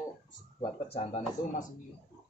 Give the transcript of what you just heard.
Buat pejantan itu masih.